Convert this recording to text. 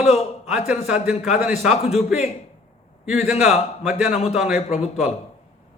ఆచరణ సాధ్యం కాదని సాకు చూపి ఈ విధంగా మద్యాన్ని అమ్ముతా ఉన్నాయి ప్రభుత్వాలు.